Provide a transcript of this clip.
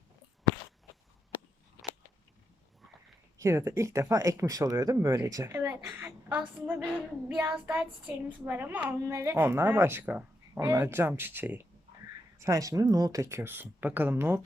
Hira da ilk defa ekmiş oluyor değil mi böylece? Evet. Aslında bizim biraz daha çiçeğimiz var ama onları Onlar başka. Onlar cam çiçeği. Sen şimdi nohut ekiyorsun. Bakalım nohut.